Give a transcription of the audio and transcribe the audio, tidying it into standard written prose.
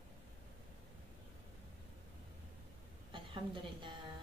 Alhamdulillah.